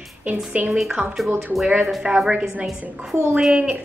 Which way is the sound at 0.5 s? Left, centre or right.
Right.